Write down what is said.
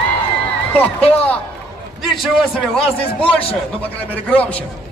Хо-хо! Ничего себе, вас здесь больше, ну, по крайней мере, громче.